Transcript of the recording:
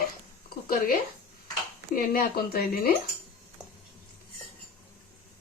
ಕುಕ್ಕರ್ಗೆ ಎಣ್ಣೆ ಹಾಕೊತಾ ಇದ್ದೀನಿ.